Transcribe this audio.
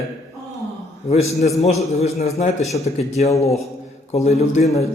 Ви ж не зможете, ви ж не знаєте, що таке діалог, коли людина.